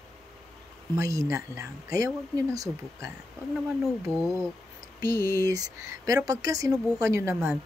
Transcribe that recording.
Mahina lang. Kaya wag nyo nang subukan. Wag na manubok. Peace. Pero pagka sinubukan nyo naman,